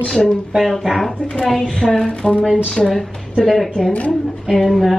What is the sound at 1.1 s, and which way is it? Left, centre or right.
Speech, left.